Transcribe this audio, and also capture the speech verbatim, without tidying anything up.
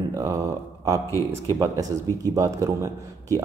आपके इसके बाद S S B की बात करूं मैं कि।